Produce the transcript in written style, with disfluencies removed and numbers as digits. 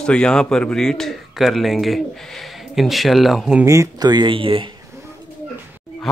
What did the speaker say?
तो यहाँ पर ब्रीड कर लेंगे इंशाल्लाह, उम्मीद तो यही है।